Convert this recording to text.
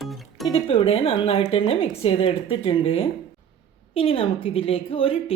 ഇതിപ്പോൾ ഇവിടെ നന്നായിട്ട് തന്നെ മിക്സ് ചെയ്തെടുത്തിട്ടുണ്ട്. ഇനി നമുക്കിതിലേക്ക് 1